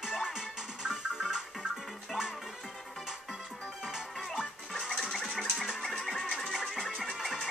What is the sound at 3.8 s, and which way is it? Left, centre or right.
Music, centre.